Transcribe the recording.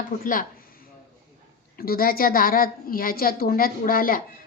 फुटला. दुधाच्या धारा ह्याच्या तोंडात उडाल्या.